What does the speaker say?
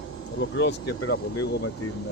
Ολοκληρώθηκε πριν από λίγο με την